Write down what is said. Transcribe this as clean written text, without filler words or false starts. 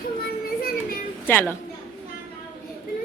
ચાલો.